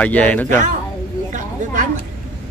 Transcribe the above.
Về nữa cơ.